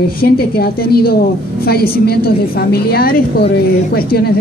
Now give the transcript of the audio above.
Gente que ha tenido fallecimientos de familiares por cuestiones de